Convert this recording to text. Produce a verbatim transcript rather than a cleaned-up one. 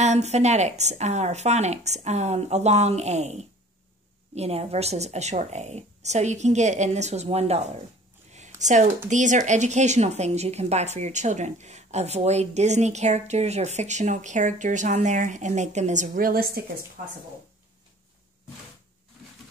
Um, phonetics uh, or phonics, um, a long A, you know, versus a short A. So you can get, and this was one dollar. So these are educational things you can buy for your children. Avoid Disney characters or fictional characters on there and make them as realistic as possible.